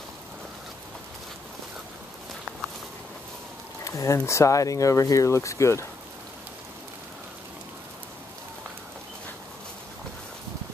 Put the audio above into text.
And siding over here looks good.